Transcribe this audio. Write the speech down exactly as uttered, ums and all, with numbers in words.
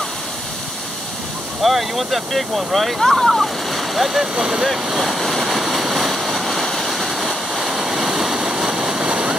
All right, you want that big one, right? No! Not this one, the next one.